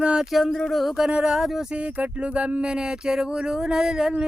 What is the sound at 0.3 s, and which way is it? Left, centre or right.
Speech, centre.